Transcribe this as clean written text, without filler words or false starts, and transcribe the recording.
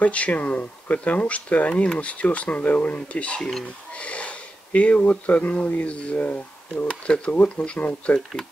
Почему? Потому что они, ну, стесаны довольно-таки сильно. И вот одну из вот это вот нужно утопить.